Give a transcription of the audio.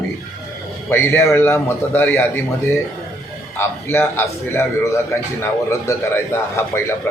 पहिल्या वेळेला मतदार यादीमध्ये आपल्या असलेल्या विरोधकांची नावं रद्द करायचा हा पहिला प्रकार.